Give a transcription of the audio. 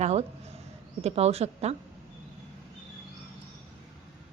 आहोत. इथे पाहू शकता.